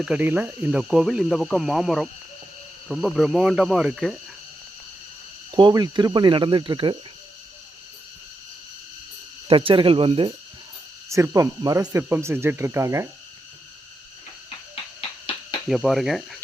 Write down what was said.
கடியில் இந்த கோவில். இந்த பக்கம் மாமரம் ரொம்ப பிரம்மாண்டமாக இருக்குது. கோவில் திருப்பணி நடந்துகிட்ருக்கு. தச்சர்கள் வந்து சிற்பம், மர சிற்பம் செஞ்சிட்ருக்காங்க. இங்கே பாருங்கள்.